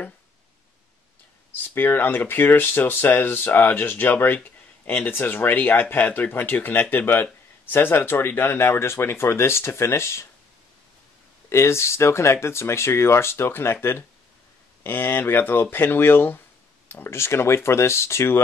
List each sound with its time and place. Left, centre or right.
1.5 s speech: left
11.4 s speech: left